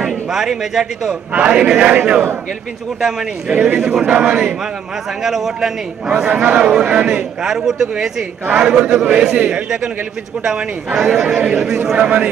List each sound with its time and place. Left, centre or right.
0.3 s speech: centre
1.3 s a man's voice: right
3.0 s a man's voice: centre
5.2 s speech: centre
6.0 s a man's voice: right
7.4 s a man's voice: centre